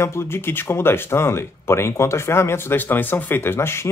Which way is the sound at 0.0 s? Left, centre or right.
Left.